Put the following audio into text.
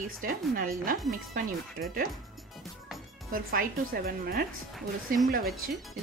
பேஸ்ட்டை நல்லா மிக்ஸ் பண்ணி விட்டுட்டு ஒரு 5 to 7 minutes ஒரு சிம்மில் வச்சு.